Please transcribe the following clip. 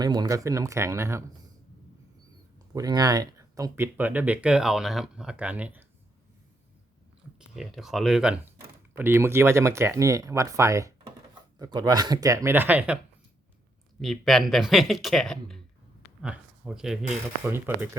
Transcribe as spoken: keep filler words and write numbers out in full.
ไม่หมุนก็ขึ้นน้ำแข็งนะครับ พูดง่ายๆต้องปิดเปิดด้วยเบรกเกอร์เอานะครับ อาการนี้ โอเค เดี๋ยวขอลือก่อน พอดีเมื่อกี้ว่าจะมาแกะนี่วัดไฟ ปรากฏว่า แกะไม่ได้นะครับ มีแปนแต่ไม่ให้แกะ อ่ะโอเคพี่รบกวนพี่เปิดเบรกเกอร์